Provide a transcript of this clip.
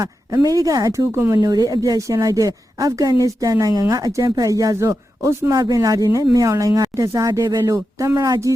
အမေရိကန်အထူးကွန်မန်ဒိုတွေအပြတ်ရှင်းလိုက်တဲ့အာဖဂန်နစ္စတန်နိုင်ငံကအကြမ်းဖက်ရာဇွတ်အိုစမာဘင်လာဒင်နဲ့မင်းအောင်လှိုင်ကတစားတည်းပဲလို့သမ္မတကြီး။